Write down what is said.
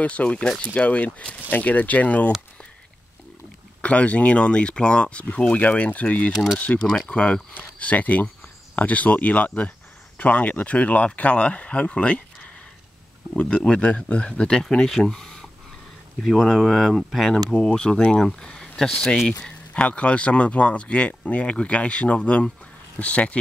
So we can actually go in and get a general closing in on these plants before we go into using the Supermacro setting. I just thought you like to try and get the true to life colour, hopefully, with the definition. If you want to pan and pause or thing and just see how close some of the plants get, and the aggregation of them, the setting.